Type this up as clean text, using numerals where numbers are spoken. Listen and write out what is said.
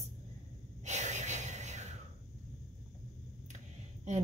And